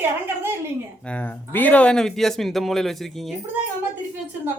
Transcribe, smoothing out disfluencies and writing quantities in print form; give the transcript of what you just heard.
இறங்குறதே இல்லைங்க. பீரோ என்ன வித்தியாசம் இந்த மூலையில் வச்சிருக்கீங்க? இப்படிதான் எங்க அம்மா திருப்பி வச்சிருந்தாங்க.